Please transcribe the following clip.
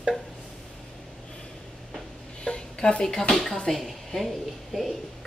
Coffee, coffee, coffee. Hey, hey.